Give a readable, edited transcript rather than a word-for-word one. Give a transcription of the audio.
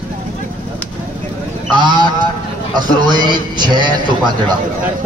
8 असरोई 6 सुपांजड़ा।